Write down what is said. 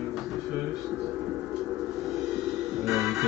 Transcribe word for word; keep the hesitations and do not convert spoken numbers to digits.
Is the first. Uh, you can.